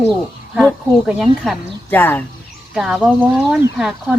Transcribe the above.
พระครูก็ยังขัน จ้า กาว่าวอนพาคอน